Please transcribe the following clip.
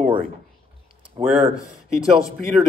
Where he tells Peter to